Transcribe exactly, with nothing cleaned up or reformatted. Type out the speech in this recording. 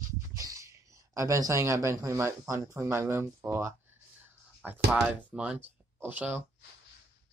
I've been saying I've been cleaning my, trying to clean my room for like five months or so.